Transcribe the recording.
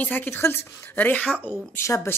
كي دخلت ريحه وشابه.